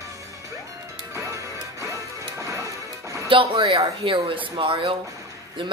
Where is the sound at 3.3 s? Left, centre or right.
Right.